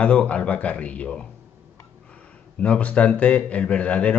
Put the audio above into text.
Alba Carrillo. No obstante, el verdadero